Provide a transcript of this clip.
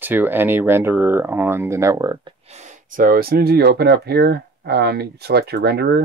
to any renderer on the network. So as soon as you open up here, you select your renderer.